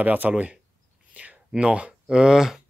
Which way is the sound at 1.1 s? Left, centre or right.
Right.